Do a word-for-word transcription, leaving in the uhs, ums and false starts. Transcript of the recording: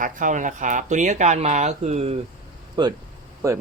ชาร์จเข้าแล้วนะครับ ตัวนี้อาการมาก็คือเปิดเปิด